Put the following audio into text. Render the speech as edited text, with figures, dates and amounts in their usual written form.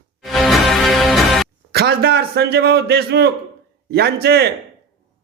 खासदार संजयभाऊ देशमुख यांचे.